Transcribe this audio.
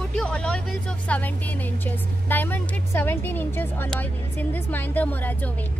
You alloy wheels of 17 inches, diamond cut 17 inches alloy wheels in this Mahindra Marazzo vehicle.